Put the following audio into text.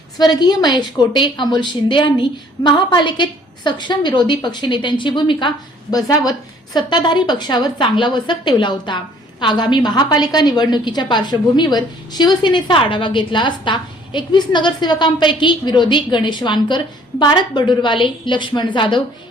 स्वर्गीय महेश कोटे, अमोल शिंदे यांनी महापालिकेत सक्षम विरोधी पक्षनेत्यांची भूमिका बजावत सत्ताधारी पक्षावर चांगला वचक ठेवला होता. आगामी महापालिका निवडणुकीच्या पार्श्वभूमीवर शिवसेनेचा आढावा घेतला असता 21 नगरसेवकांपैकी विरोधी गणेश वानकर, भारत बडूरवाले, लक्ष्मण जाधव.